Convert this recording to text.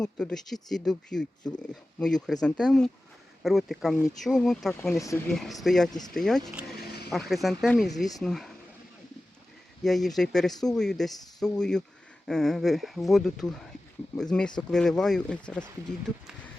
То дощі ці доб'ють цю мою хризантему. Ротикам нічого, так вони собі стоять і стоять. А хризантемі, звісно, я її вже й пересовую, десь совую, воду ту з мисок виливаю. Ось зараз підійду.